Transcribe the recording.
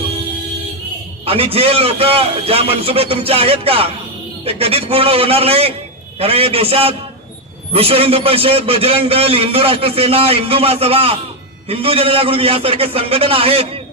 आणि जे लोक ज्या मनसुबे तुमचे आहेत का, ते कधीच पूर्ण होणार नाही. कारण या देशात विश्व हिंदू परिषद, बजरंग दल, हिंदू राष्ट्र सेना, हिंदू महासभा, हिंदू जनजागृती यासारखे संघटना आहेत.